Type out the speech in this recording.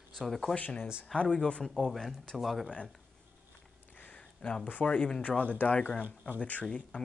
So the question is, how do we go from O of n to log of n? Now, before I even draw the diagram of the tree, I'm